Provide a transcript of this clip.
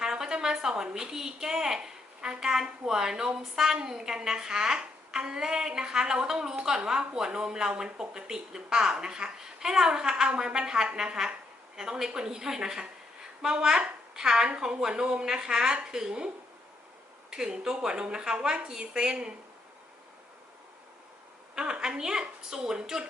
เราก็จะมาสอนวิธีแก้อาการหัวนมสั้นกันนะคะ อันแรกนะคะ เราก็ต้องรู้ก่อนว่าหัวนมเรามันปกติหรือเปล่านะคะ ให้เรานะคะเอาไม้บรรทัดนะคะแต่ต้องเล็กกว่านี้หน่อยนะคะ มาวัดฐานของหัวนมนะคะถึงตัวหัวนมนะคะว่ากี่เซน อันเนี้ย